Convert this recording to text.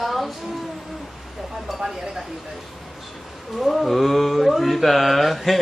我看爸爸你那个。哦，知道。